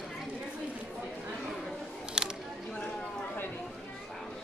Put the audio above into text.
You wanna